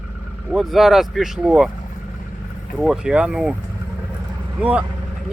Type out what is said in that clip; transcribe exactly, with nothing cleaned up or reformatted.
От зараз пішло трохи, а ну. Ну,